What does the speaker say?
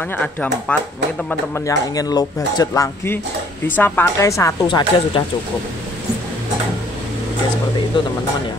Ada 4. Mungkin teman-teman yang ingin low budget lagi bisa pakai satu saja sudah cukup. Ya seperti itu teman-teman ya.